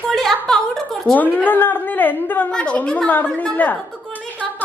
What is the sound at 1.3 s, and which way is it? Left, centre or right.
A woman's voice, left.